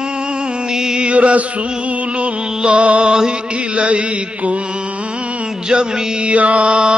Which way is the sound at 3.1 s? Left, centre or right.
Right.